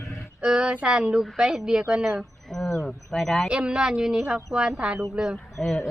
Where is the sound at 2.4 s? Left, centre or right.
Centre.